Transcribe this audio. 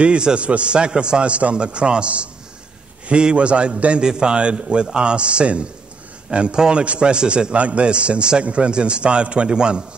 Jesus was sacrificed on the cross, he was identified with our sin. And Paul expresses it like this in 2 Corinthians 5:21.